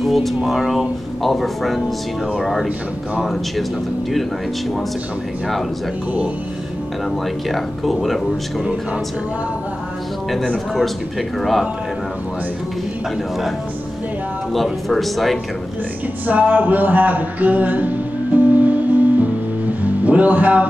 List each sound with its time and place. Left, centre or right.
0.0 s speech: centre
7.4 s speech: centre
11.3 s speech: centre
14.5 s speech: centre
16.3 s music: right